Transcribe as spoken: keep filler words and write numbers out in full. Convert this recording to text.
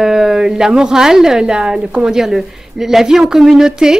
La morale, la, le, comment dire, le, la vie en communauté.